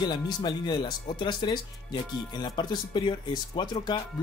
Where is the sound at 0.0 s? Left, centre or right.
Centre.